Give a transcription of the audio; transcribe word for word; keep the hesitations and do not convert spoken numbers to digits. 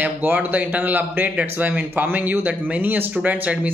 I have got the internal update, that's why I'm informing you that many students admission.